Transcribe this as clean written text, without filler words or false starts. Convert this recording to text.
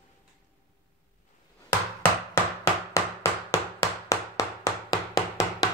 (no speech)